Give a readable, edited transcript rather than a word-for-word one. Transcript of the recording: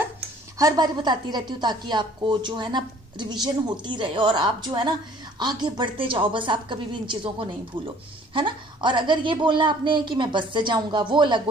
हर बार बताती रहती हूँ ताकि आपको जो है ना रिवीजन होती रहे और आप जो है ना आगे बढ़ते जाओ, बस आप कभी भी इन चीज़ों को नहीं भूलो, है ना। और अगर ये बोलना आपने कि मैं बस से जाऊंगा, वो अलग।